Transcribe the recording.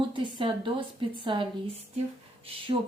Звернутися до спеціалістів, щоб